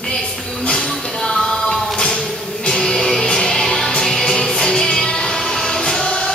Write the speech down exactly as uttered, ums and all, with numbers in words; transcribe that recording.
Next we're moving on. Me and me singing.